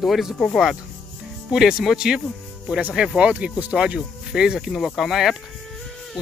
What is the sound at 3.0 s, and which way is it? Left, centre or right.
Speech, right.